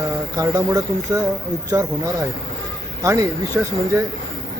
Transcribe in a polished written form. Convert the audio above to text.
कार्डामुळे तुमचं उपचार होणार आहे. आणि विशेष म्हणजे.